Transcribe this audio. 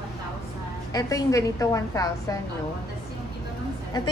1,000. Ito yung ganito, 1,000, no? Tapos yung dito, ma'am, Ito.